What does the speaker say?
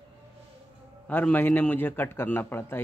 हर महीने मुझे कट करना पड़ता है।